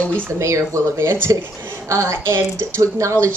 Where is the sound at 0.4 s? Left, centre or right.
Right.